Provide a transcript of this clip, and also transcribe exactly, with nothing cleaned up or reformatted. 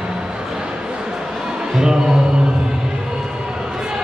Рано.